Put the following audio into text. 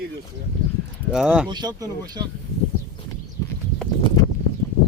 Geliyor suya. Ya. Boşalt onu, boşalt.